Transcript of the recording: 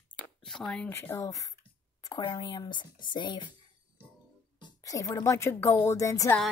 Sliding shelf, aquariums, safe. Safe with a bunch of gold inside.